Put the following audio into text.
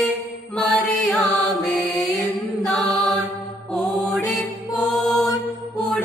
മറിയാമേ എന്നാൾ ഓടിപ്പോയി.